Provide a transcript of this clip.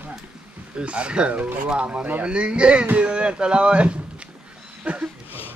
Vamos, no me linguín, dentro la olla.